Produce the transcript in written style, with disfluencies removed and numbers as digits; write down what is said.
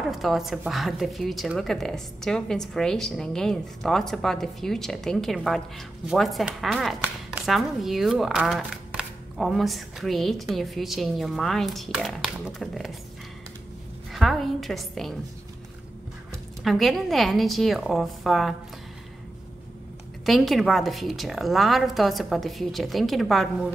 Of thoughts about the future. Look at this. Two of inspiration. Again, thoughts about the future, thinking about what's ahead. Some of you are almost creating your future in your mind here. Look at this. How interesting. I'm getting the energy of thinking about the future. A lot of thoughts about the future, thinking about moving.